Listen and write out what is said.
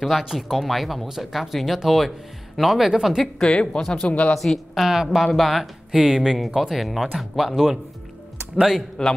Chúng ta chỉ có máy và một sợi cáp duy nhất thôi. Nói về cái phần thiết kế của con Samsung Galaxy A33 ấy, thì mình có thể nói thẳng các bạn luôn. Đây là